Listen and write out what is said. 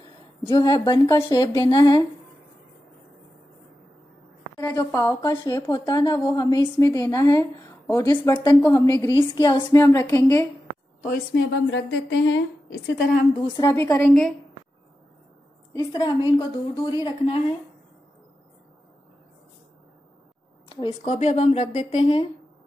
जो है बन का शेप देना है। तरह जो पाव का शेप होता है ना वो हमें इसमें देना है। और जिस बर्तन को हमने ग्रीस किया उसमें हम रखेंगे। तो इसमें अब हम रख देते हैं। इसी तरह हम दूसरा भी करेंगे। इस तरह हमें इनको दूर दूर ही रखना है। तो इसको भी अब हम रख देते हैं।